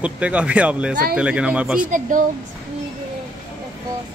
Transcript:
कुत्ते का भी आप ले सकते हैं, लेकिन हमारे पास।